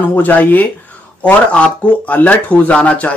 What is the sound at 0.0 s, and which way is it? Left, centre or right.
Speech, left.